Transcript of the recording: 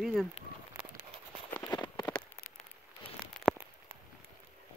Виден.